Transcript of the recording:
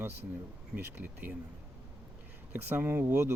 Між клітинами. Так само воду.